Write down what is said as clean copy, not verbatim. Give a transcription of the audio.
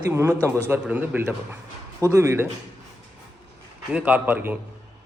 350 square feet வந்து build up. புது வீடு. இது கார் பார்க்கிங்.